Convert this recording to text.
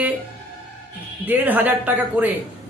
1500 টাকা করে।